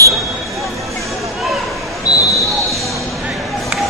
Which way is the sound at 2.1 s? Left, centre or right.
Left.